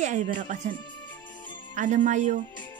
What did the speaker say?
ኣይበረቐትን። ኣለማዮ።